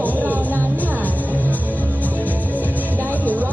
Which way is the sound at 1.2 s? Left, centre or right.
Right.